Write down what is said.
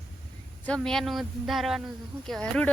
જો મેનું ધારવાનું શું કહેવાય, રૂડો.